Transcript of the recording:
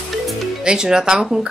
Gente, eu já tava com